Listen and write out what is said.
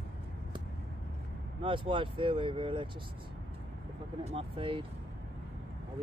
Nice wide fairway really, just if I can hit my fade, I'll be